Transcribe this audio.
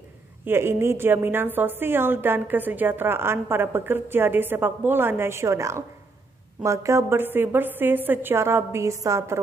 Yaitu jaminan sosial dan kesejahteraan para pekerja di sepak bola nasional, maka bersih-bersih secara bisa.